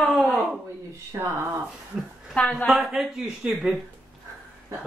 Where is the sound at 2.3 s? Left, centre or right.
Centre.